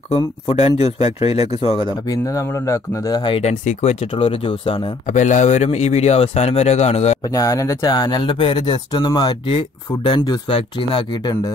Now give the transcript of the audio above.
Food and juice ഫാക്ടറിയിലേക്ക് സ്വാഗതം. അപ്പോൾ ഇന്ന് നമ്മൾ ഉണ്ടാക്കുന്നത് hide and seek വെച്ചിട്ടുള്ള ഒരു ജ്യൂസാണ്. അപ്പോൾ എല്ലാവരും ഈ വീഡിയോ അവസാനം വരെ കാണുക. അപ്പോൾ ഞാൻ എന്റെ ചാനലിന്റെ പേര് ജസ്റ്റ് ഒന്ന് മാറ്റി food and juice factory എന്നാക്കിയിട്ടുണ്ട്.